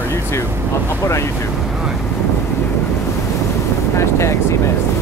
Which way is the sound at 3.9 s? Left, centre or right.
Left.